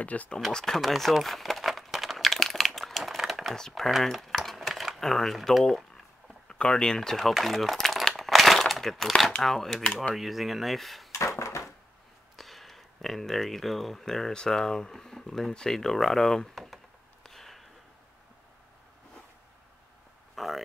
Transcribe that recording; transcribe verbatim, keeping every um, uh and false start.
I just almost cut myself. As a parent or an adult guardian to help you get this out if you are using a knife. And there you go. There's uh, Lince Dorado. Alright.